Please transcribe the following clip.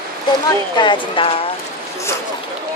내 머리 까진다.